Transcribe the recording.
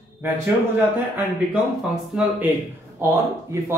Mature हो जाते हैं and become functional egg, और ये।